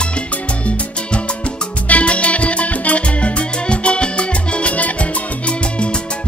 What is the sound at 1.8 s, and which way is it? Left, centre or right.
Music, left.